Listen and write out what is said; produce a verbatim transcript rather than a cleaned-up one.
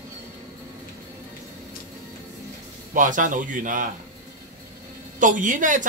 哇，爭好遠啊！導演呢就。